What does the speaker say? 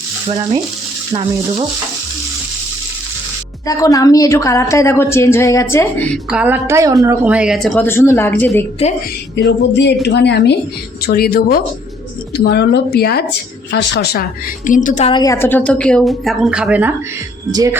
এবার আমি নামিয়ে দেবো। দেখো নামিয়ে একটু কালারটাই দেখো চেঞ্জ হয়ে গেছে, কালারটাই অন্যরকম হয়ে গেছে, কত সুন্দর লাগছে দেখতে। এর ওপর দিয়ে একটুখানি আমি ছড়িয়ে দেবো তোমার হলো পেঁয়াজ আর শসা। কিন্তু তার আগে এতটা তো কেউ এখন খাবে না, যে।